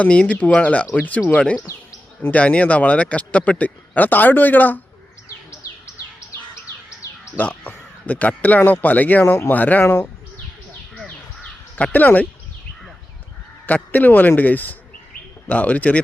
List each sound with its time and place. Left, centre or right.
0.0 s speech: centre
5.5 s bird: left
7.3 s speech: left
11.8 s speech: left
13.7 s speech: left